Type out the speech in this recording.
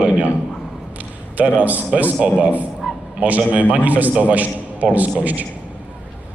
Teraz bez obaw możemy manifestować polskość.